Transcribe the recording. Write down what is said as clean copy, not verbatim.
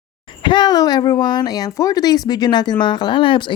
Hello everyone! Ayan, for today's video natin mga kalalabs ay